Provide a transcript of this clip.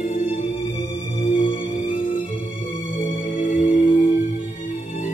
(no speech)